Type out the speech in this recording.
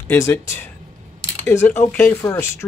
Is it okay for a street?